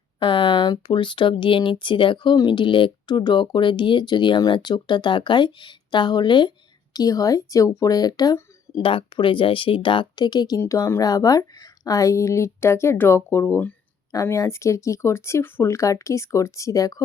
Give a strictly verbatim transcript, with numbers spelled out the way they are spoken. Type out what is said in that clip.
Full stop দিয়ে নিচ্ছি। দেখো, মিডিলে একটু ড্র করে দিয়ে যদি আমরা চোখটা তাকাই তাহলে কি হয় যে উপরে একটা দাগ পড়ে যায়, সেই দাগ থেকে কিন্তু আমরা আবার আইলিডটাকে ড্র করব। আমি আজকের কি করছি, ফুল কাট কিস করছি দেখো।